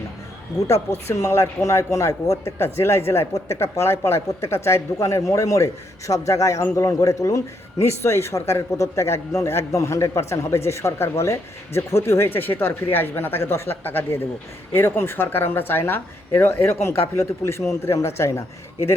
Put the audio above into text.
গোটা পশ্চিমবাংলার কোনায় কোনায়, প্রত্যেকটা জেলায় জেলায়, প্রত্যেকটা পাড়ায় পাড়ায়, প্রত্যেকটা চায়ের দোকানের মোড়ে মোড়ে সব জায়গায় আন্দোলন গড়ে তুলুন। নিশ্চয়ই এই সরকারের পদত্যাগ একদম একদম 100% হবে। যে সরকার বলে যে ক্ষতি হয়েছে সে তো আর ফিরে আসবে না, তাকে 10 লাখ টাকা দিয়ে দেবো, এরকম সরকার আমরা চাই না। এরকম গাফিলতি পুলিশ মন্ত্রী আমরা চাই না। এদের।